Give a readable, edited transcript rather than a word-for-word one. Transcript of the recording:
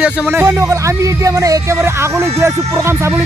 আছে মানে। বন্ধুসকল, আমি এতিয়া মানে একেবাৰে আগলৈ গৈ আছো প্ৰগ্ৰাম চাবলৈ।